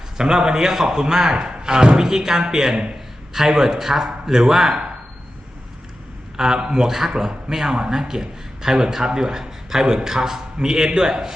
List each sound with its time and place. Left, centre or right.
0.2 s a man's voice: right
6.3 s a man's voice: right